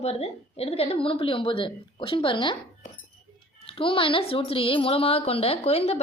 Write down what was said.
வருது எடுத்துக்காட்டு 3.9. கொஷின் பாருங்கள். 2 மைனஸ் ரூட் 3யை மூலமாக கொண்ட குறைந்த.